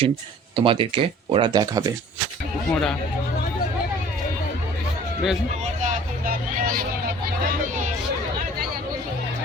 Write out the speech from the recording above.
তোমাদেরকে ওরা দেখাবে। ঘোড়া, ঠিক আছে।